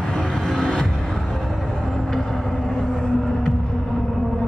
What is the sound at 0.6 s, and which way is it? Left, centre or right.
Music, centre.